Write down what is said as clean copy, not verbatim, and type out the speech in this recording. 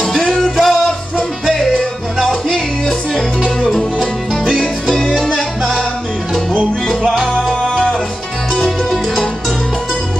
Dewdrops from heaven are kissing the rose. It's been that my memory flies.